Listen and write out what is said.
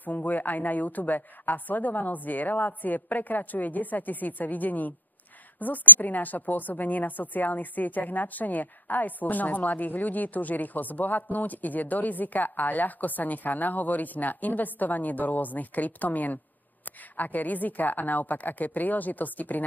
Funguje aj na YouTube a sledovanosť jej relácie prekračuje desaťtisíce videní. Zuzke prináša pôsobenie na sociálnych sieťach nadšenie a aj slušné. Mnoho mladých ľudí túži rýchlo zbohatnúť, ide do rizika a ľahko sa nechá nahovoriť na investovanie do rôznych kryptomien. Aké rizika a naopak aké príležitosti prináša